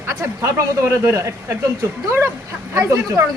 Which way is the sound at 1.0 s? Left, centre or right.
Right.